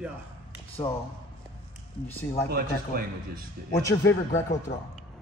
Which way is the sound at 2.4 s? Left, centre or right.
Right.